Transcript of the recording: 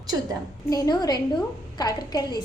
చూద్దాం. నేను 2 కాకరకాయలు.